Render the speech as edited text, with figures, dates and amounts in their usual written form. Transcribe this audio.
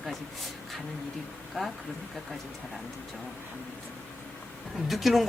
까지 가는 일일까 그런 생각까지는 잘 안 들죠. 아무래도. 느끼는.